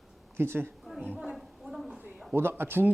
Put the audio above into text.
그치? 그럼 이번에 오답 노트예요?